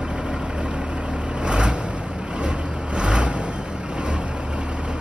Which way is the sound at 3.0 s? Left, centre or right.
Right.